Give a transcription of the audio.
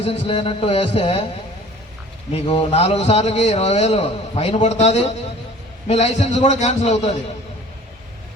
Licence లేనట్టు వేస్తే మీకు 4 సార్లకి 20,000 ఫైన్ పడుతుంది, మీ లైసెన్స్ కూడా క్యాన్సిల్ అవుతుంది.